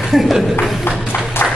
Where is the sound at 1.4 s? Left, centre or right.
Left.